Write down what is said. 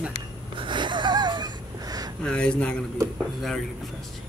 Nah, it's not gonna be. It's not gonna be faster.